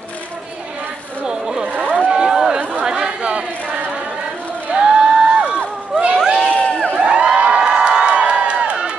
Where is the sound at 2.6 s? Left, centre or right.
Right.